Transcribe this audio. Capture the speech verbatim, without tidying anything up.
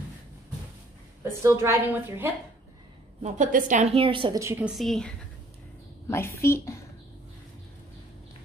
But still driving with your hip. And I'll put this down here so that you can see my feet.